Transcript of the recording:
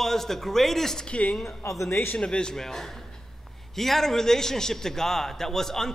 Was the greatest king of the nation of Israel. He had a relationship to God that was